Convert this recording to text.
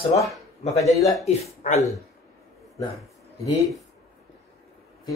Kasrah, maka jadilah if'al. Nah, jadi.